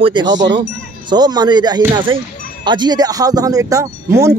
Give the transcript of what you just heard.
Moi dekhabo paro. Sob manu yate ahina ase. Aji yate aha khan ekta mon.